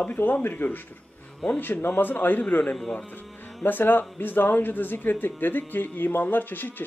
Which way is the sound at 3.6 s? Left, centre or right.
Left.